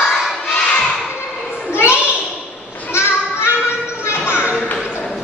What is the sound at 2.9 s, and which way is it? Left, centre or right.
Children playing, left.